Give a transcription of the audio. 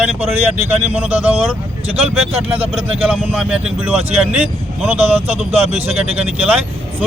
आणि परळी या ठिकाणी मनोजदादावर चिखलफेक करण्याचा प्रयत्न केला, म्हणून आम्ही या ठिकाणी बीडवासियांनी मनोजदादाचा दुग्ध अभिषेक या ठिकाणी केला आहे.